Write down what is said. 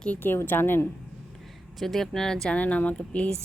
কি কেউ জানেন? যদি আপনারা জানেন আমাকে প্লিজ।